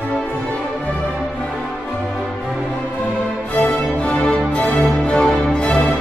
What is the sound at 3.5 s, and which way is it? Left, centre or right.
Music, left.